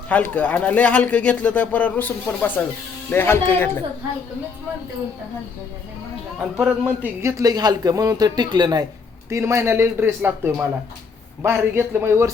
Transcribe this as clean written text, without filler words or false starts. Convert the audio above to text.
हलकं आणि लय हलकं घेतलं तर परत रुसून पण बसायचं. लय हलकं घेतलं. हलकं मीच म्हणते उलट हलकं घ्या, लय महागात. आणि परत म्हणते घेतलं की हलकं म्हणून तर टिकलं नाही. 3 महिन्याला एक ड्रेस लागतोय मला. भारी घेतलं म्हणजे वर्ष.